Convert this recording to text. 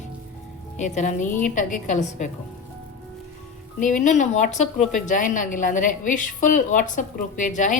ಈ ಥರ ನೀಟಾಗಿ ಕಲಿಸ್ಬೇಕು. ನೀವಿನ್ನೂ ನಮ್ಮ ವಾಟ್ಸಪ್ ಗ್ರೂಪಿಗೆ ಜಾಯಿನ್ ಆಗಿಲ್ಲ ಅಂದರೆ ವಿಶ್ಫುಲ್ ವಾಟ್ಸಪ್ ಗ್ರೂಪ್ಗೆ ಜಾಯಿನ್.